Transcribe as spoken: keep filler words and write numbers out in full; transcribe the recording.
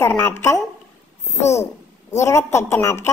நாட்கள், சி இருபத்தெட்டு நாட்கள்.